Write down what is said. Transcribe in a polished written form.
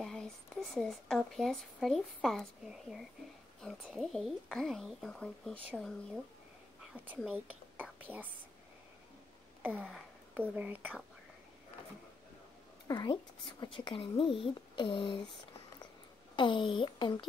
Guys, this is LPS Freddy Fazbear here, and today I am going to be showing you how to make LPS blueberry cobbler. Alright, so what you're going to need is a empty